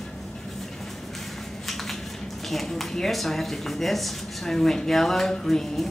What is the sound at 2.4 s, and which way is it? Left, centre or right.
Speech, centre.